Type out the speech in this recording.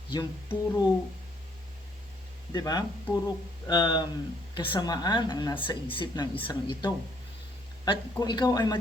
Yung puro, 'di ba? Puro kasamaan ang nasa isip ng isang ito. At kung ikaw ay